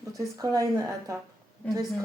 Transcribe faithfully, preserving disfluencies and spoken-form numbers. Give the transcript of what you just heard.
Bo to jest kolejny etap. To jest Mhm.